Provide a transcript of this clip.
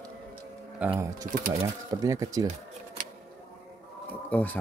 Cukup nggak ya? Sepertinya kecil. Oh,